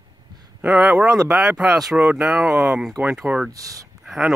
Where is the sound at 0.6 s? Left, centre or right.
Right.